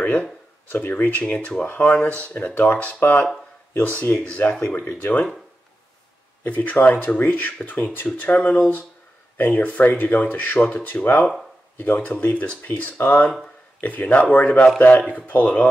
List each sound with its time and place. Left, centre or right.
0.0 s speech: left
6.4 s speech: left